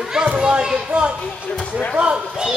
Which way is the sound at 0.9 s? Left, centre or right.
Right.